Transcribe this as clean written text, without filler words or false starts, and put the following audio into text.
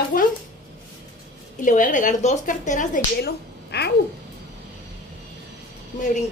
Agua. Y le voy a agregar 2 carteras de hielo. ¡Au! Me brincó.